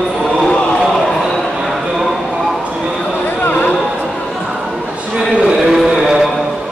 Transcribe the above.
선수, 양정 박준현 선수 시멘트로 내려오세요.